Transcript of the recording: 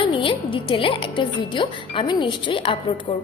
নিয়ে ডিটেলে একটা ভিডিও আমি নিশ্চয়ই আপলোড করব।